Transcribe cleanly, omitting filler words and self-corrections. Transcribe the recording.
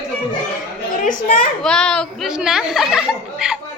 Krishna. Wow, Krishna.